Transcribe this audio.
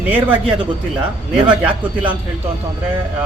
ನೇರವಾಗಿ ಅದು ಗೊತ್ತಿಲ್ಲ. ನೇರವಾಗಿ ಯಾಕೆ ಗೊತ್ತಿಲ್ಲ ಅಂತ ಹೇಳ್ತು ಅಂತಂದ್ರೆ,